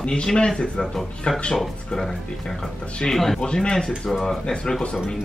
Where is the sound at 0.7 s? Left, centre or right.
Centre.